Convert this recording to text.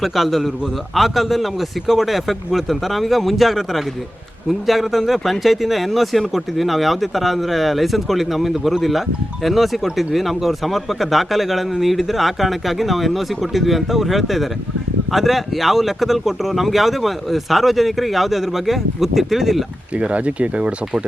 ಕಾಲದಲ್ಲಿ ಇರ್ಬೋದು, ಆ ಕಾಲದಲ್ಲಿ ನಮ್ಗೆ ಸಿಕ್ಕಾಪಟ್ಟೆ ಎಫೆಕ್ಟ್ ಬೀಳುತ್ತಂತ ನಾವೀಗ ಮುಂಜಾಗ್ರತರಾಗಿದ್ವಿ. ಮುಂಜಾಗ್ರತೆ ಅಂದರೆ ಪಂಚಾಯತಿಯಿಂದ NOCಯನ್ನು ಕೊಟ್ಟಿದ್ವಿ. ನಾವು ಯಾವುದೇ ಥರ ಅಂದರೆ ಲೈಸೆನ್ಸ್ ಕೊಡ್ಲಿಕ್ಕೆ ನಮ್ಮಿಂದ ಬರುವುದಿಲ್ಲ, NOC ಕೊಟ್ಟಿದ್ವಿ. ನಮ್ಗೆ ಅವ್ರು ಸಮರ್ಪಕ ದಾಖಲೆಗಳನ್ನು ನೀಡಿದರೆ ಆ ಕಾರಣಕ್ಕಾಗಿ ನಾವು NOC ಕೊಟ್ಟಿದ್ವಿ ಅಂತ ಅವ್ರು ಹೇಳ್ತಾ ಇದ್ದಾರೆ. ಆದರೆ ಯಾವ ಲೆಕ್ಕದಲ್ಲಿ ಕೊಟ್ಟರು ನಮ್ಗೆ ಯಾವುದೇ ಸಾರ್ವಜನಿಕರಿಗೆ ಯಾವುದೇ ಅದ್ರ ಬಗ್ಗೆ ತಿಳಿದಿಲ್ಲ. ಈಗ ರಾಜಕೀಯ ಕೈವಾಡ ಸಪೋರ್ಟ್.